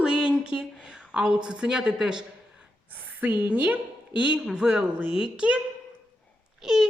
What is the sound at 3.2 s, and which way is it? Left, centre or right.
Speech, right.